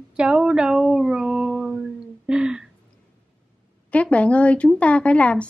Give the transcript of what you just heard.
Cháu đâu rồi? Các bạn ơi, chúng ta phải làm.